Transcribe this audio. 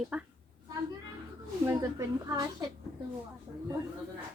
ปะ มันจะเป็นผ้าเช็ดตัวทุกคน